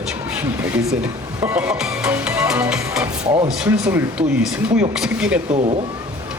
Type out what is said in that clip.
친구 힘 되게 세네. 슬슬 또 이 승부욕 생기네 또.